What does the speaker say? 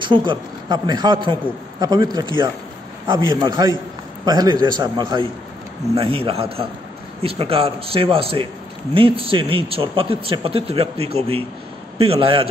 छूकर अपने हाथों को अपवित्र किया। अब ये मघाई पहले जैसा मघाई नहीं रहा था। इस प्रकार सेवा से नीच से नीच और पतित से पतित व्यक्ति को भी पिघलाया।